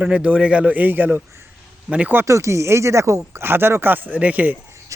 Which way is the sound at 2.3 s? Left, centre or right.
Right.